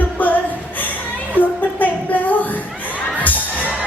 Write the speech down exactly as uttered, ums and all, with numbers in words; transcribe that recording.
เบิร์น รถมันเต็มแล้ว